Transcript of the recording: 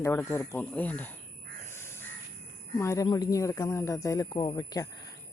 അവിടെ കയറി പോന്നു. വേണ്ടേ, മരം ഒടിഞ്ഞ് കിടക്കുന്ന കണ്ടോ? അതിൽ കോവയ്ക്ക.